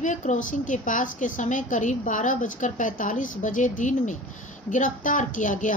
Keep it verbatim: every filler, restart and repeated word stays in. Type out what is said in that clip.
Crossing के पास के समय करीब बारह बजकर पैंतालीस बजे दिन में गिरफ्तार किया गया।